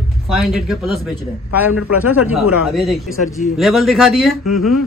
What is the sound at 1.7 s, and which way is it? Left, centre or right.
Speech, left.